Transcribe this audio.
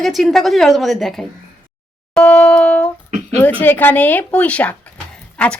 চিন্তা করছি, চলো তোমাদের দেখাই। রয়েছে এখানে পুঁই শাক। আজকে।